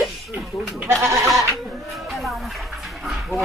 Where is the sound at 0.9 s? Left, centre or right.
Right.